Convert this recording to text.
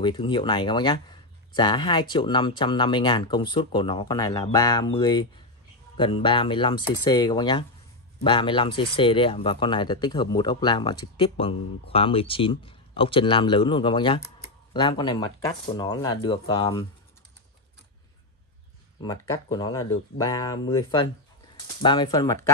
Về thương hiệu này các bác nhá. Giá 2.550.000, công suất của nó con này là 30, gần 35 cc các bác nhá. 35 cc đấy ạ. Và con này là tích hợp một ốc lam và trực tiếp bằng khóa 19, ốc chân lam lớn luôn các bác nhá. Lam con này mặt cắt của nó là được 30 phân. 30 phân mặt cắt.